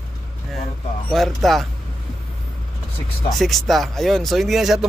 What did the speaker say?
Ayan. Kwarta. Kwarta. Sixta. Sixta. Ayun, so hindi na siya.